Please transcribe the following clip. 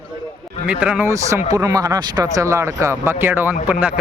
मित्रांनो, संपूर्ण महाराष्ट्राचा लाडका बाकी डॉन पण दाखल.